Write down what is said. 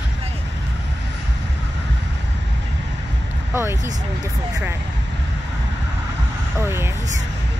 Oh, yeah, he's in a different track. Oh yeah, he's.